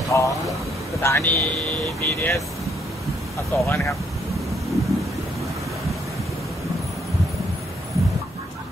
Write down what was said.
ของสถานี BTS อโศกแล้วนะครับ